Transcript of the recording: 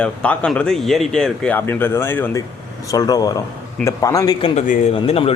தாக்கன்றது ஏறிட்டே இருக்குது அப்படின்றது தான் இது வந்து சொல்கிற வரும். இந்த பணவீக்கன்றது வந்து நம்மளோட.